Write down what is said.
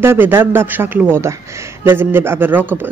بدمنا بشكل واضح. لازم نبقى بنراقب.